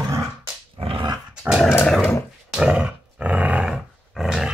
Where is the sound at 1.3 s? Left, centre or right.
Centre.